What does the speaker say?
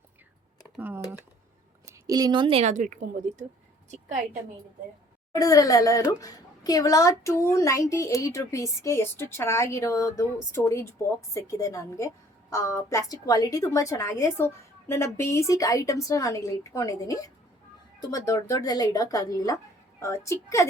ಇಲ್ಲಿ ಇನ್ನೊಂದು ಏನಾದರೂ ಇಟ್ಕೊಬೋದಿತ್ತು. ಚಿಕ್ಕ ಐಟಮ್ ಏನಿದೆ ನೋಡಿದ್ರಲ್ಲ ಎಲ್ಲರೂ, ಕೇವಲ 298 ರುಪೀಸ್ಗೆ ಎಷ್ಟು ಚೆನ್ನಾಗಿರೋದು ಸ್ಟೋರೇಜ್ ಬಾಕ್ಸ್ ಸಿಕ್ಕಿದೆ ನನಗೆ. ಪ್ಲಾಸ್ಟಿಕ್ ಕ್ವಾಲಿಟಿ ತುಂಬ ಚೆನ್ನಾಗಿದೆ. ಸೊ ನನ್ನ ಬೇಸಿಕ್ ಐಟಮ್ಸ್ನ ನಾನು ಇಲ್ಲಿ ಇಟ್ಕೊಂಡಿದ್ದೀನಿ. ತುಂಬ ದೊಡ್ಡ ದೊಡ್ಡದೆಲ್ಲ ಇಡೋಕ್ಕಾಗಲಿಲ್ಲ, ಚಿಕ್ಕದು.